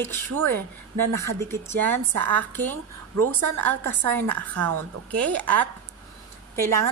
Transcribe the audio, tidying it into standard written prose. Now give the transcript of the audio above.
Make sure na nakadikit yan sa aking Rose Ann Alcazar na account, okay? At kailangan